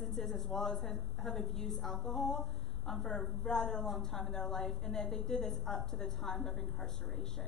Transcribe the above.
As well as have abused alcohol for a rather long time in their life, and that they did this up to the time of incarceration.